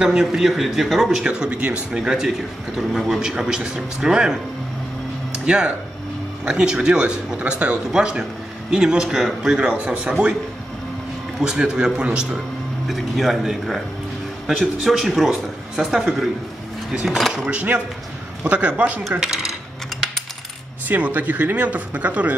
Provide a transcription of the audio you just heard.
Ко мне приехали две коробочки от Hobby Games на игротеке, которые мы обычно вскрываем. Я от нечего делать, вот расставил эту башню и немножко поиграл сам с собой. И после этого я понял, что это гениальная игра. Значит, все очень просто. Состав игры. Здесь, видите, ничего больше нет. Вот такая башенка. 7 вот таких элементов, на которые